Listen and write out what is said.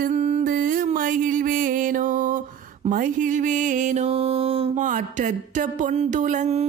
இருந்து மகிழ்வேனோ மகிழ்வேனோ. மாற்றற்ற பொன்துலங்.